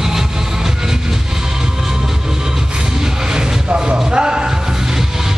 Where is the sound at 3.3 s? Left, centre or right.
Right.